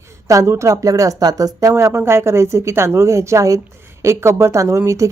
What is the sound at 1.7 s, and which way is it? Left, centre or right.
Speech, right.